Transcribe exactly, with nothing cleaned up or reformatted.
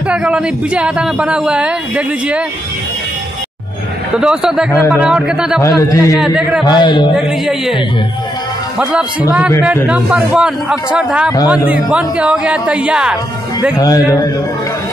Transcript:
Colony विजय हाता में बना हुआ है, देख लीजिए। तो दोस्तों देख रहे हैं बनावट कितना जबरदस्त किया गया है, देख रहे हैं भाई, देख लीजिए ये मतलब सिवान में नंबर वन अक्षरधाम मंदिर बन के हो गया तैयार, देख लीजिए।